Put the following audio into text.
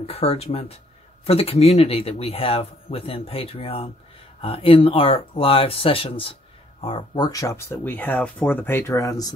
Encouragement, for the community that we have within Patreon, in our live sessions, our workshops that we have for the Patreons.